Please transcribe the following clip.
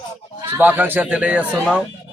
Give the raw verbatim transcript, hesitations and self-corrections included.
శుభాకాంక్షలు తెలియజేస్తున్నాం.